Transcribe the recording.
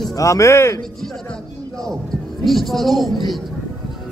Amen. Damit jeder, der an ihn glaubt, nicht verloren geht.